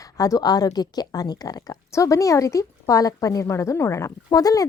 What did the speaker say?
ಅದು ಆರೋಗ್ಯಕ್ಕೆ ಹಾನಿಕಾರಕ. ಸೊ ಬನ್ನಿ, ಯಾವ ರೀತಿ ಪಾಲಕ್ ಪನ್ನೀರ್ ಮಾಡೋದು ನೋಡೋಣ. ಮೊದಲನೇ.